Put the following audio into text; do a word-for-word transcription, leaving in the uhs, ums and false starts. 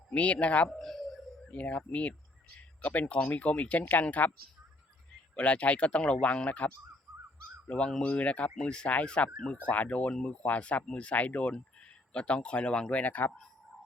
มีดนะครับ นี่นะครับ มีด ก็เป็นของมีคมอีกเช่นกันครับ เวลาใช้ก็ต้องระวังนะครับ ระวังมือนะครับ มือซ้ายสับมือขวาโดน มือขวาสับมือซ้ายโดน ก็ต้องคอยระวังด้วยนะครับ